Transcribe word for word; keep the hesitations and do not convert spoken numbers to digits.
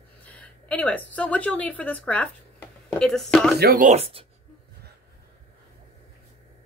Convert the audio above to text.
Anyways, so what you'll need for this craft is a sock. Your ghost!